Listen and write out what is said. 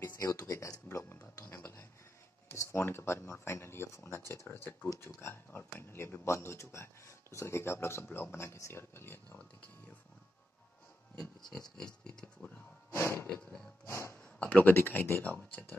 सही हो तो आज के ब्लॉग में बात होने वाला है इस फ़ोन के बारे में। और फाइनली ये फ़ोन अच्छे तरह से टूट चुका है और फाइनली अभी बंद हो चुका है। तो सोचे कि आप लोग सब ब्लॉग बना के शेयर कर लिया जाए। और देखिए ये फ़ोन, ये देखिए इसका स्थिति पूरा, ये देख रहे हैं आप लोग को दिखाई दे रहा होगा अच्छे तरह।